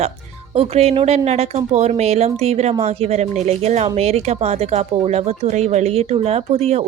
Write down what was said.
உக்ரைனுடன் நடக்கும் போர் மேலும் தீவிரமாகி வரும் நிலையில் அமெரிக்க பாதுகாப்பு உளவுத்துறை வெளியிட்டுள்ள புதிய